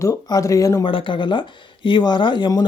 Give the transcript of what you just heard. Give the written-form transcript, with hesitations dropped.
ಆದರೆ ಏನು ಮಾಡೋಕ್ಕಾಗಲ್ಲ. ಈ ವಾರ ಯಮುನಾ.